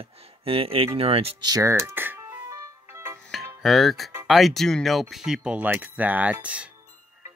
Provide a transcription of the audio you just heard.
An ignorant jerk. Herc, I do know people like that.